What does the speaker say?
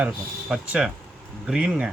இருக்கும். பச்சை க்ரீனுங்க.